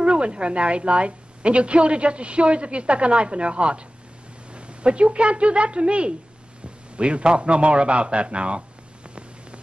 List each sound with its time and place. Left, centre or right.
0.0 s a woman's voice: right